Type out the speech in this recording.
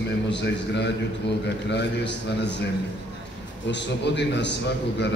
Za izgradnju Tvoga kraljevstva na zemlji. Oslobodi nas svakoga.